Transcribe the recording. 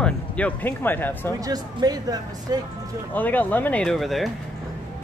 Yo, Pink might have some. We just made that mistake. Oh, they got lemonade over there.